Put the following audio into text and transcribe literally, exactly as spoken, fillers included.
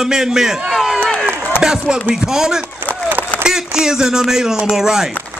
Amendment. That's what we call it. It is an unalienable right.